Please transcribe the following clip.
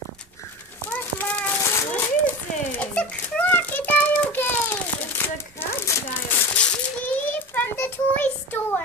Look, Mommy. What is it? It's a crocodile game. It's a crocodile game. See, from the toy store.